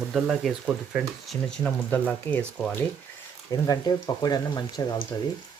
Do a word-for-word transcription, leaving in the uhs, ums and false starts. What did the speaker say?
ముద్దల్లాగా వేసుకోవద్దు ఫ్రెండ్స్, చిన్న చిన్న ముద్దల్లాకే వేసుకోవాలి. ఎందుకంటే పకోడీ అనేది మంచిగా కాలుతుంది.